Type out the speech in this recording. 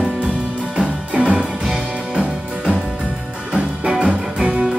(no speech)